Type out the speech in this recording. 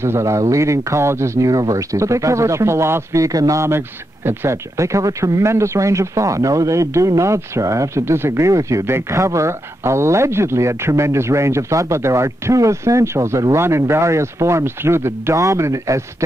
At our leading colleges and universities. But they cover of philosophy, economics, etc. They cover a tremendous range of thought. No, they do not, sir. I have to disagree with you. They cover allegedly a tremendous range of thought, but there are two essentials that run in various forms through the dominant